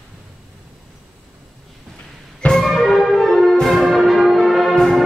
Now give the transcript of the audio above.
(no speech)